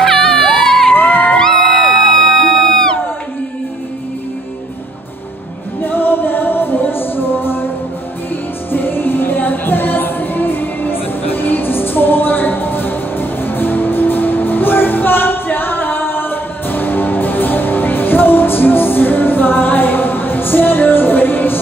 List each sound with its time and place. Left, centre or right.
0.0 s children shouting: centre
0.9 s crowd: left
1.4 s crowd: centre
2.4 s music: centre
5.8 s music: left
8.7 s music: left